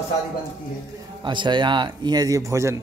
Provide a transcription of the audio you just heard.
प्रसादी बनती है। अच्छा, यहाँ ये भोजन।